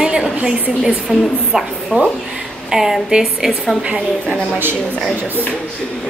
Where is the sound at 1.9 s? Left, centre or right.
Right.